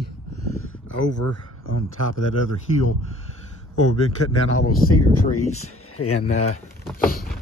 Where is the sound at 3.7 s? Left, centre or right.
Left.